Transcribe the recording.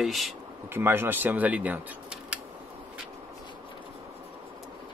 O que mais nós temos ali dentro.